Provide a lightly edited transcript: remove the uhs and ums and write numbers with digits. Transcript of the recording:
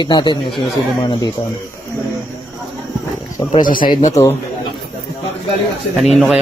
Natin kung sino-sino mga nandito. Ano. Siyempre sa side na to, kanino kaya?